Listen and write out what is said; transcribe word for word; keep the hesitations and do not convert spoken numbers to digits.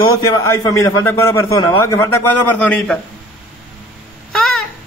Todo se va. Ay, familia, faltan cuatro personas. Vamos, que faltan cuatro personitas. ¡Ah!